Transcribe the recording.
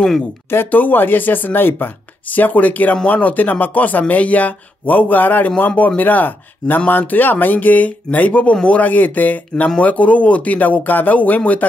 Murungu. Nteto iu waria cia Sniper, cia kurikira mwana utina makosa meeyia, wauga arari mwamba o miraa, na mantu jamaingi, na ibo bumuragite, na mwekuru uu utinda gukatha uu wimwita